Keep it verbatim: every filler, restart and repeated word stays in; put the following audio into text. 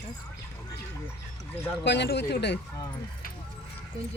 கொஞ்சோண்டு ஊற்றி விடு.